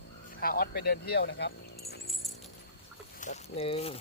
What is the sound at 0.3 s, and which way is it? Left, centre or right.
Speech, left.